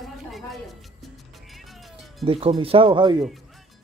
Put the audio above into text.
Decomisado, Javio.